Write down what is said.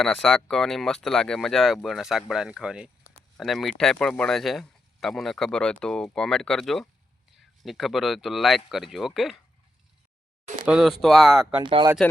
શાક ખાવાની મસ્ત લાગે, મજા આવે શાક બનાવીને ખાવાની. અને મીઠાઈ પણ બને છે. તમને ખબર હોય તો કોમેન્ટ કરજો, નહીં ખબર હોય તો લાઈક કરજો. ઓકે, તો દોસ્તો, આ કંટાળા છે.